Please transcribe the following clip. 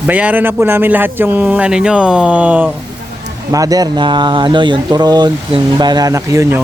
Bayaran na po namin lahat yung ano nyo, mother, na ano, yung turon, yung banana cue nyo.